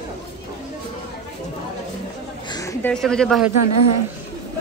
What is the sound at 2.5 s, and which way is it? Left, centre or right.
Speech, centre.